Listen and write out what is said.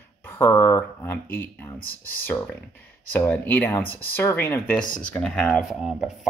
per 8-ounce serving. So an 8-ounce serving of this is going to have about